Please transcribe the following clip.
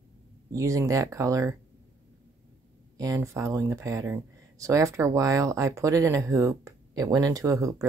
Using that color and following the pattern. So after a while, I put it in a hoop. It went into a hoop.